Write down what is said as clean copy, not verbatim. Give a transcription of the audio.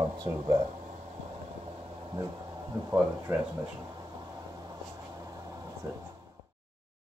To the new part of the transmission. That's it.